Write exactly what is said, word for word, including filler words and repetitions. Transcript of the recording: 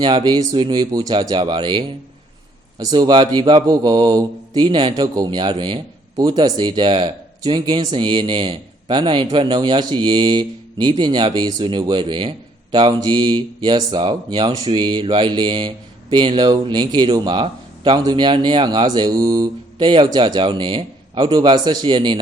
ညာပေးဆွေးနွေးပို့ချကြပါတယ်။အဆိုပါပြည်ပပို့ကုန်သီးနှံထုတ်ကုန်များတွင်ပိုးသတ်ဆေးဓာတ်ကြွင်းကင်းစင်ရေးနှင့်ပန်းတိုင်ထွက်နှုန်းရရှိရေးနည်းပညာပေးဆွေးနွေးပွဲတွင် တောင်ကြီး၊ရပ်စောက်၊ညောင်ရွှေ၊လွိုင်လင်၊ပင်လုံ၊လင်းခေတို့မှတောင်သူများနှစ်ရာ့ငါးဆယ်ဦးတက်ရောက်ကြကြောင်းနှင့်အောက်တိုဘာဆယ့်ရှစ်ရက်နေ့။